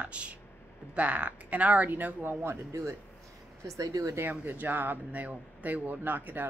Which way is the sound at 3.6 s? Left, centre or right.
Right.